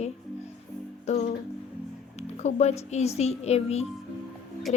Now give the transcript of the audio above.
તો ખૂબ જ ઇઝી એવી.